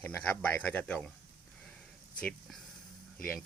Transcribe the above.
เห็นไหมครับ ใบเขาจะตรง ชิด เรียง